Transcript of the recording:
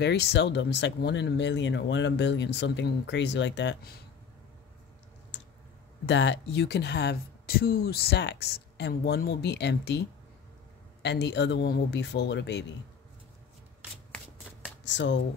Very seldom. It's like one in a million or one in a billion, something crazy like that, that you can have two sacs and one will be empty and the other one will be full with a baby. So